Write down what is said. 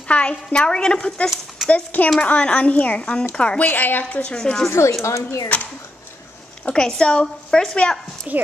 Hi. Now we're going to put this camera on here, on the car. Wait, I have to turn it on. Just like on here. Okay, so first we have, here.